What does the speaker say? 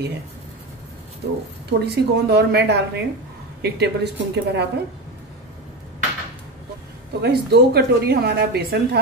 है। तो थोड़ी सी गोंद और मैं डाल रही हूँ, 1 टेबल स्पून के बराबर। तो गाइस 2 कटोरी हमारा बेसन था।